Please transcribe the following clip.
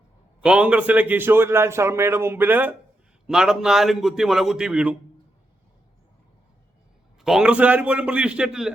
കോൺഗ്രസിലെ കിഷോരിലാൽ ശർമ്മയുടെ മുമ്പിൽ നടന്നാലും കുത്തി മുലകുത്തി വീണു. കോൺഗ്രസ്സുകാർ പോലും പ്രതീക്ഷിച്ചിട്ടില്ല.